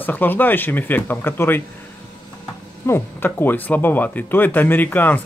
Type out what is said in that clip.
С охлаждающим эффектом, который, ну, такой, слабоватый, то это американский.